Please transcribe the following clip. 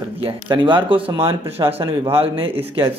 कर दिया है। शनिवार को सामान्य प्रशासन विभाग ने इसके।